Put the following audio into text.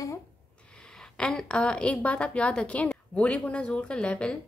हैं। एंड एक बात आप याद रखें, वोरिकोनाजोल का लेवल।